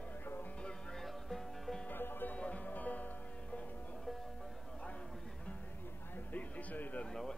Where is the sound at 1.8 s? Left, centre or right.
Left.